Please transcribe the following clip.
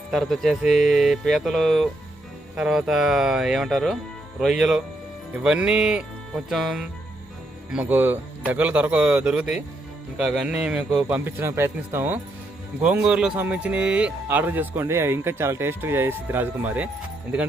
తర్వాత వచ్చేసి పీతలు, తర్వాత ఏమంటారు రొయ్యలు, ఇవన్నీ కొంచెం మాకు దగ్గరలో దొరుకుతాయి. ఇంకా అవన్నీ మీకు పంపించడానికి ప్రయత్నిస్తాము. గోంగూరలో సంబంధించినవి ఆర్డర్ చేసుకోండి, అవి ఇంకా చాలా టేస్ట్గా చేస్తుంది రాజకుమారి. ఎందుకంటే.